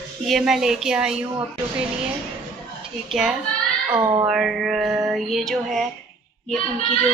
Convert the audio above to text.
ये मैं लेके आई हूँ अपनों के लिए, ठीक है। और ये जो है ये उनकी जो।